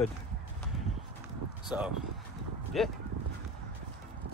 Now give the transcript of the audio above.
So, yeah.